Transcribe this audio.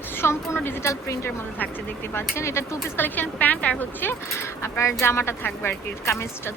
সম্পূর্ণ ডিজিটাল প্রিন্টের মধ্যে থাকছে, দেখতে পাচ্ছেন। এটা two piece collection, pant আর হচ্ছে আপনার জামাটা থাকবে আর কি, কামিজটা।